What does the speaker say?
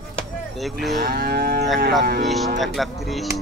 তো এগুলি 1,20,000, 1,30,000।